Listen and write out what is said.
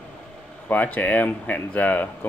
Khóa trẻ em, hẹn giờ.